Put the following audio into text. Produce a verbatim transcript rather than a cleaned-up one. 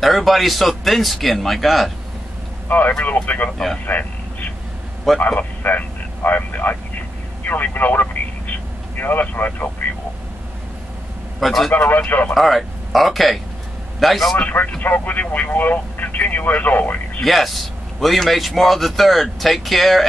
Everybody's so thin-skinned, my God. Oh, every little thing Yeah. offends. But I'm offended. I'm. I, you don't even know what it means. You know, that's what I tell people. But I've got to run, gentlemen. All right. Okay. Nice. Fellas, great to talk with you. We will continue as always. Yes. William H. Morrill the third. Take care.